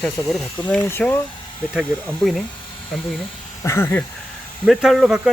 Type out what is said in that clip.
서버로 바꾸면서 메탈 기어로 안 보이네? 안 보이네? 메탈로 바꿔.